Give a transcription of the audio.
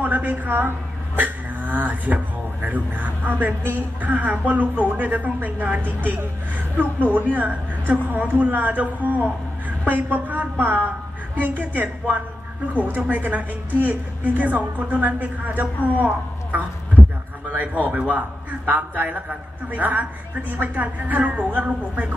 นะเพคะ นะเชื่อพ่อนะลูกนะ เอาแบบนี้ถ้าหากว่าลูกหนูเนี่ยจะต้องแต่งงานจริง ๆ ลูกหนูเนี่ยจะขอทูลลาเจ้าพ่อ ไปประพาสป่า เพียงแค่7 วัน ลูกหนูจะไปกับนางเองจี้เพียงแค่2 คนเท่านั้นเพคะเจ้าพ่อ เอาอยากทำอะไรพ่อไปว่า ตามใจแล้วกัน ทำไมคะก็ดีเหมือนกันถ้าลูกหนูงั้นลูกหนูไป